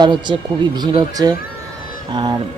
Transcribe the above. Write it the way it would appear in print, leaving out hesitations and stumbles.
হচ্ছে খুবই ভিড় হচ্ছে। আর।